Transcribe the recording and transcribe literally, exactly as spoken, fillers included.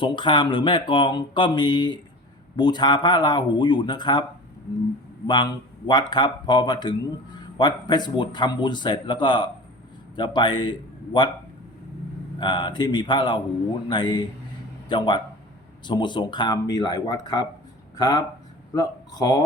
สงครามหรือแม่กลองก็มี บูชาพระราหูอยู่นะครับ บางวัดครับ พอมาถึงวัดเพชรบุตรทำบุญเสร็จแล้วก็ จะไปวัด ที่มีพระราหูใน จังหวัดสมุทรสงครามมีหลายวัดครับครับ แล้วขอ